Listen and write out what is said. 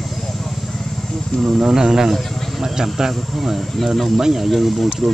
នោះហ្នឹងមកចាំប្រាប់គាត់ផងនៅនោះមិញយើងកំពុងជ្រួ។